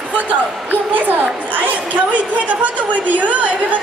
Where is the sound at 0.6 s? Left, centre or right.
Right.